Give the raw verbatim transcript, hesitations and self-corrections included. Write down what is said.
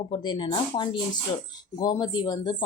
போகிறது என்னென்னா பாண்டியன் ஸ்டோர். கோமதி வந்து.